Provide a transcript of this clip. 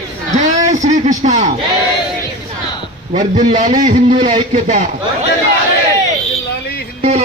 జై శ్రీకృష్ణ. వర్ధిల్లాలి హిందువుల ఐక్యత, వర్ధిల్లాలి హిందువుల.